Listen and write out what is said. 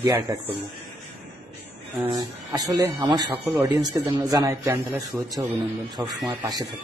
Hair cut করবো। আসলে আমার সকল অডিয়েন্সকে জানাই প্রাণ ঢালা শুভেচ্ছা অভিনন্দন, সবসময় পাশে থাকুন।